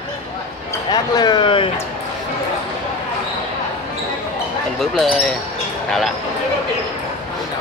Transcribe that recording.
แอคเลย เป็นบึ๊บเลยเอาละ